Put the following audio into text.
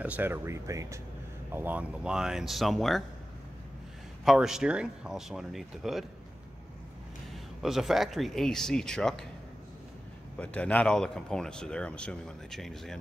Has had a repaint along the line somewhere. Power steering also underneath the hood. Was a factory AC truck, but not all the components are there. I'm assuming when they changed the